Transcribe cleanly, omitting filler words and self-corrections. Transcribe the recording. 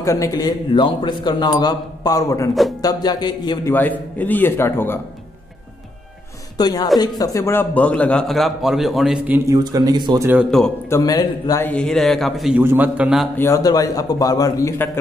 करने के लिए लॉन्ग प्रेस करना होगा पावर बटन को, तब जाके ये डिवाइस रीस्टार्ट होगा। तो यहाँ पे एक सबसे बड़ा बग लगा, अगर आप always on screen use करने की सोच रहे हो तो मेरे राय यही रहेगा कि आप इसे यूज मत करना, या अदरवाइज आपको बार बार रीस्टार्ट।